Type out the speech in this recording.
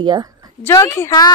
जो कि हाँ।